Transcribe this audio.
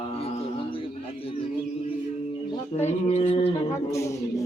ওখান থেকে ভাতে দেবো।